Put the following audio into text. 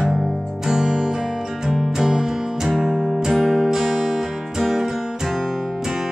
(no speech)